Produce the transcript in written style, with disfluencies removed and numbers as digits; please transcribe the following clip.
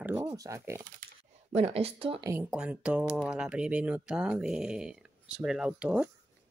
O sea que... Bueno, esto en cuanto a la breve nota sobre el autor.